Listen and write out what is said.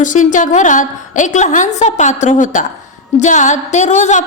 ऋषींच्या घरात एक लहानसा पात्र होता, ज्यात ते रोज.